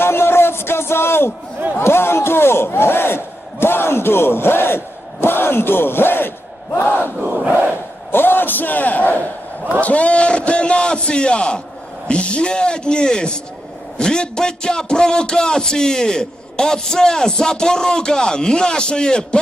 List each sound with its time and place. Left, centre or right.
0.0 s a sound: left
1.8 s speech: left
7.2 s crowd: right
8.1 s a man's voice: left; by 19.4 s centre